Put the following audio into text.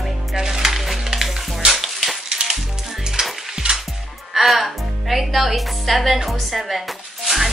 Gagamitin ito for. Right now it's 7:07.